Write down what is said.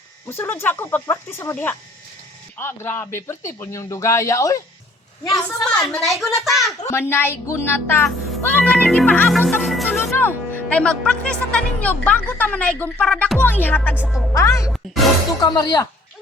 Musulod sa ako pag-practice mo diha. Ah, grabe, perti po niyong dugaya, oy. Nya, unsa man, manaygo na ta. Manaygon na ta. Oo gani gipaabot ang tulo no. Kay magpractice sa ta ninyo bago ta manaygon para dako ang ihatag sa tuwa. Gusto ka, Maria.